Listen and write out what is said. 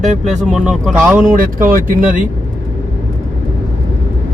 Plus మొన్న ఒక ఆవును కూడా ఎత్తుకపోయి తిన్నది.